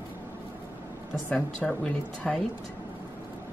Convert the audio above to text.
The center really tight.